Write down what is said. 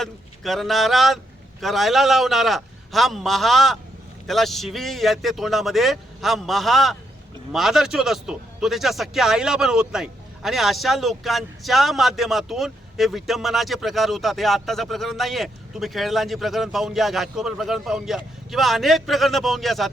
करणारा, करायला लावणारा हा महा, त्याला शिवी येते तोंडामध्ये, हा महा मादरचोद असतो. तो त्याच्या सख्या आईला पण होत नाही. आणि अशा लोकांच्या माध्यमातून हे विटंबनाचे प्रकार होतात. हे आत्ताचं प्रकरण नाही आहे. तुम्ही खैरलांजी प्रकरण पाहून घ्या, घाटकोपर प्रकरण पाहून घ्या किंवा अनेक प्रकरणं पाहून घ्या.